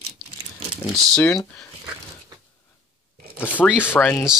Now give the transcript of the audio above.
And soon, the three friends